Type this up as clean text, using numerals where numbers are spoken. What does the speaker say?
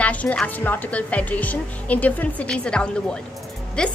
International Astronautical Federation in different cities around the world. This